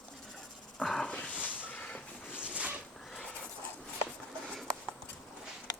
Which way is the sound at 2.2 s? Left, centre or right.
Right.